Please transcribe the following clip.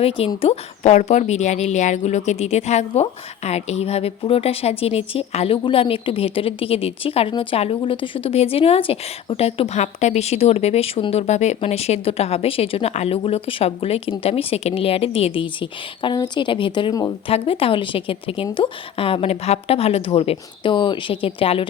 কিন্তু পরপর বিরিয়ানির লেয়ারগুলোকে দিতে থাকবো। আর এইভাবে পুরোটা সাজিয়ে নিচ্ছি। আলুগুলো আমি একটু ভেতরের দিকে দিচ্ছি, কারণ হচ্ছে আলুগুলো তো শুধু ভেজে নেওয়া আছে, ওটা একটু ভাপটা বেশি ধরবে, বেশ সুন্দরভাবে মানে সেদ্ধটা হবে, সেই জন্য আলুগুলোকে সবগুলোই কিন্তু আমি সেকেন্ড লেয়ারে দিয়ে দিয়েছি। কারণ হচ্ছে এটা ভেতরের থাকবে, তাহলে সেক্ষেত্রে কিন্তু মানে ভাপটা ভালো ধরবে। তো সেক্ষেত্রে আলুটা।